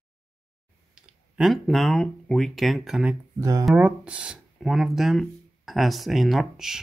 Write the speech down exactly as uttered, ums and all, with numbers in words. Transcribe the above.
And now we can connect the rods. One of them has a notch.